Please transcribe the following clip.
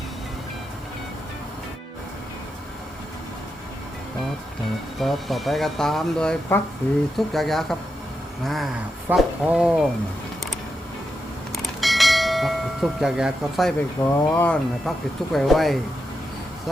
ต่อไปก็ตามโดยฟักสีสุกยากๆครับ ฟักทอง ฟักที่สุกยากๆก็ใส่ไปก่อนฟักที่สุกไวๆ